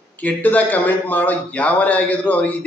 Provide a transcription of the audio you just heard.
ಕೆಟ್ಟದಾಗಿ ಕಮೆಂಟ್ ಮಾಡೋ ಯಾವನೇ ಆಗಿದ್ರು ಅವ್ರಿಗೆ.